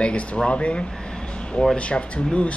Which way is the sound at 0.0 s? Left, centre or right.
Left.